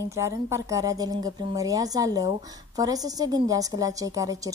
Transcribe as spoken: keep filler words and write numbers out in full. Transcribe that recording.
Intrară în parcarea de lângă primăria Zalău, fără să se gândească la cei care circulă.